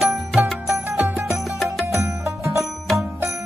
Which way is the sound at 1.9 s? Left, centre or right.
Right.